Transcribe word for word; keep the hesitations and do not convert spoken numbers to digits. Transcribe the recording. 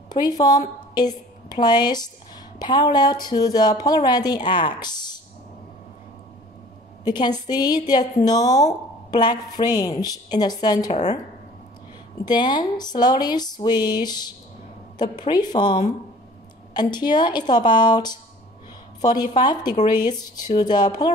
Preform is placed parallel to the polarizing axis. You can see there's no black fringe in the center. Then slowly switch the preform until it's about forty-five degrees to the polarizing.